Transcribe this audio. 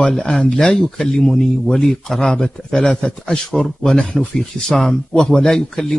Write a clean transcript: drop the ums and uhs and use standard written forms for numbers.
الآن لا يكلمني ولي قرابة 3 أشهر ونحن في خصام، وهو لا يكلمني.